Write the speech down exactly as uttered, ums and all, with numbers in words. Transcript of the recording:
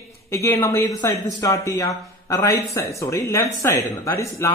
Again നമ്മൾ ഏത് സൈഡിൽ സ്റ്റാർട്ട് ചെയ്യുക? Right side, sorry, left സൈഡിൽ നിന്ന്, that is.